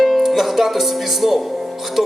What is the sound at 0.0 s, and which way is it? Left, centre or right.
Speech, centre.